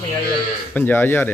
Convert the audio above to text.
50,000۔ 50,000۔